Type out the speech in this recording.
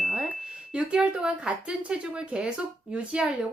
6개월 동안 같은 체중을 계속 유지하려고.